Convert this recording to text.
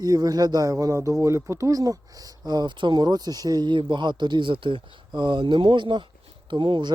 І виглядає вона доволі потужно. В цьому році ще її багато різати не можна, тому вже.